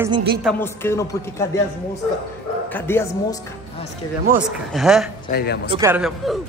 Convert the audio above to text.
Mas ninguém tá moscando, porque cadê as moscas? Cadê as moscas? Ah, você quer ver a mosca? Aham. Você vai ver a mosca. Eu quero ver.